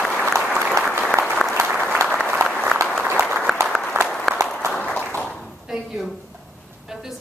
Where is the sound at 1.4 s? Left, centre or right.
Centre.